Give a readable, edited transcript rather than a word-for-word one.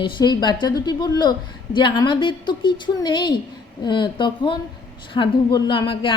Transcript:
সেই বাচ্চা দুটি বলল যে আমাদের তো কিছু নেই। তখন সাধু বলল, আমাকে।